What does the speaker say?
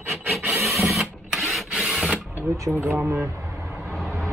Wyciągamy.